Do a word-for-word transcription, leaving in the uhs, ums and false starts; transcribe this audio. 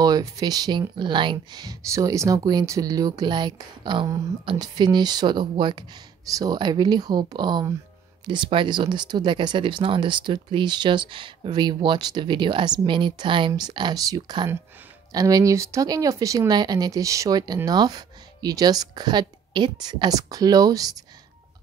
Fishing line, so it's not going to look like um unfinished sort of work. So I really hope um this part is understood. Like I said, if it's not understood, please just rewatch the video as many times as you can. And when you tuck in your fishing line and it is short enough, you just cut it as close.